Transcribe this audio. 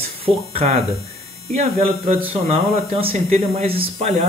Focada. E a vela tradicional, ela tem uma centelha mais espalhada.